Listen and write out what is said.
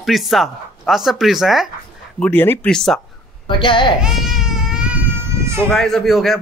प्रिसा, आज सब प्रिसा है, गुड़िया नहीं प्रिसा। तो क्या है? सो गाइस अभी हो गया।